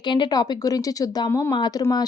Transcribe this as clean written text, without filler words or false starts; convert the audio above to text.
Second topic గురించి చూద్దాము. మాతృ.